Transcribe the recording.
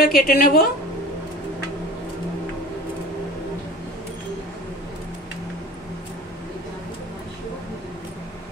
কেটে নেব।